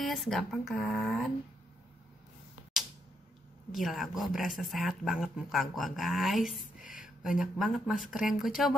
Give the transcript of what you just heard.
Gampang kan? Gila, gue berasa sehat banget muka gue guys. Banyak banget masker yang gue coba.